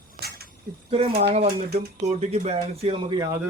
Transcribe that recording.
ഇത്രയും മാങ്ങ വന്നിട്ടും തോട്ടിക്ക് ബാലൻസ് ചെയ്യാൻ നമുക്ക് യാതൊരു